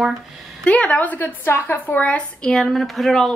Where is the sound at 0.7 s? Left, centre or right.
Centre.